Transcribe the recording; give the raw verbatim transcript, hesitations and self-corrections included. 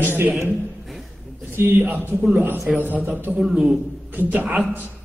እቲ ኣብቲ ኩሉ ኣኼባታት፣ ኣብቲ ኩሉ ክትዓት።